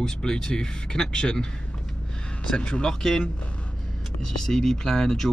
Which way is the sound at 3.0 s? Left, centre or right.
Centre.